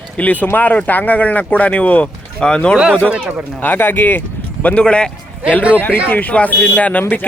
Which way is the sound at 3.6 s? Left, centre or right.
Left.